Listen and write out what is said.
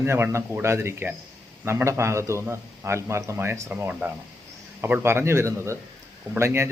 വണ്ണം കൂടാതിരിക്കാൻ നമ്മുടെ ഭാഗത്തു നിന്ന് ആത്മാർത്ഥമായ ശ്രമം ഉണ്ടാകണം. അപ്പോൾ പറഞ്ഞു വരുന്നത്, കുമ്പളങ്ങ.